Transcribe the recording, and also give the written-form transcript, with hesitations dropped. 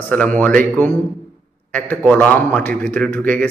আসসালামু আলাইকুম। একটা কলাম মাটির ভিতরে ঢুকে গেছে।